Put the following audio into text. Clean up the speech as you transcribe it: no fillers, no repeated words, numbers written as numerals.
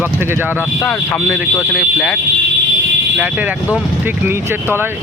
থেকে যাওয়ার রাস্তা। আর সামনে দেখতে পাচ্ছেন এই ফ্ল্যাটের একদম ঠিক নিচের তলায়।